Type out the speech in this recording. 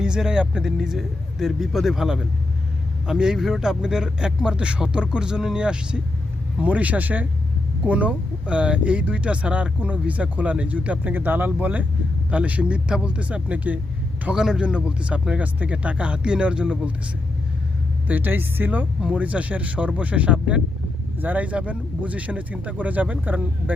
নিজেরাই আপনাদের নিজেদের বিপদে ফালাবেন। আমি এই ভিডিওটা আপনাদের একমাত্র সতর্কর জন্য নিয়ে আসছি। মরিশাসে কোনো এই দুইটা ছাড়া আর কোনো ভিসা খোলা নেই। যদি আপনাকে দালাল বলে তাহলে সে মিথ্যা বলতেছে, আপনাকে ঠকানোর জন্য বলতেছে, আপনার কাছ থেকে টাকা হাতিয়ে নেওয়ার জন্য বলতেছে। তো এটাই ছিল মরিশাসের সর্বশেষ আপডেট। যারাই যাবেন বুঝে শুনে চিন্তা করে যাবেন, কারণ।